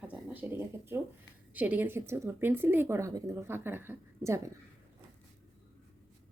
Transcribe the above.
যায় না। শেডিংয়ের ক্ষেত্রেও তোমার পেন্সিল দিয়ে করা হবে, কিন্তু ফাঁকা রাখা যাবে না।